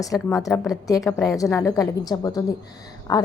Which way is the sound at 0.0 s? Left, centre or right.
Centre.